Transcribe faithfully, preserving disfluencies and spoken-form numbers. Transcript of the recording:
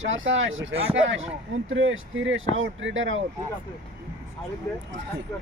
সাতাশ, আঠাশ, উনত্রিশ, তিরিশ, out, raider out.